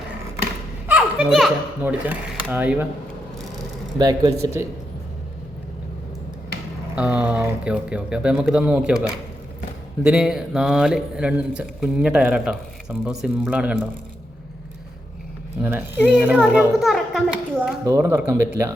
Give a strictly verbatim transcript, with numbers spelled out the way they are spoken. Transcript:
ഓടിച്ച ഓടിച്ച ആയിവ ബാക്ക് വലിച്ചിട്ട്. ആ, okay okay okay. അപ്പോൾ നമുക്കിതൊന്ന് നോക്കി നോക്കാം. ഇതിന് നാല് രണ്ട് ച- കുഞ്ഞ ടയറാട്ടോ. സംഭവം സിമ്പിളാണ്, കണ്ടോ? ഇങ്ങനെ ഇങ്ങനെ മൂവ് ആവും. തുറക്കാൻ പറ്റുമോ? ഡോറും തുറക്കാൻ പറ്റില്ല.